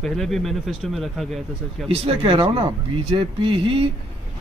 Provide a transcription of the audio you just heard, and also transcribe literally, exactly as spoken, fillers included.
पहले भी मैनिफेस्टो में रखा गया था सर, क्या इसलिए कह रहा हूँ ना, बीजेपी ही।